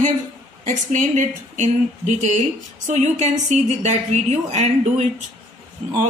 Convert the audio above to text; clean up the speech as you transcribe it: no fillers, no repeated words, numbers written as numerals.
I have explained it in detail, so you can see that video and do it.